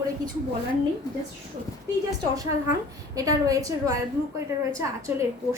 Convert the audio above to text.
করে কিছু বলার নেই, জাস্ট সত্যিই জাস্ট অসাধারণ। এটা রয়েছে রয়্যাল ব্লু, এটা রয়েছে আঁচলের।